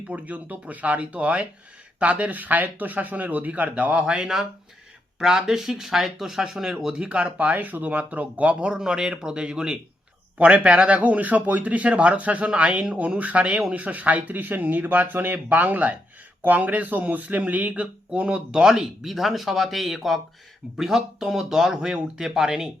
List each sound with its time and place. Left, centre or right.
0.1 s speech: right
4.0 s speech: centre
5.4 s speech: centre; by 8.7 s right
8.7 s speech: centre
18.6 s speech: centre